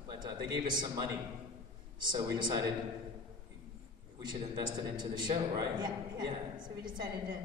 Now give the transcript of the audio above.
But they gave us some money, so we decided we should invest it into the show, right? Yeah. So we decided to.